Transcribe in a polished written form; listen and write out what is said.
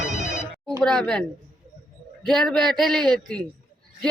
કુબરાબેન ઘેર બેઠેલી હતી.